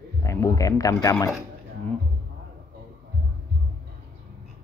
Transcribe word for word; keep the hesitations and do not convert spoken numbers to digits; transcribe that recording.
Đang buông kẽm trăm trăm rồi. Ừ.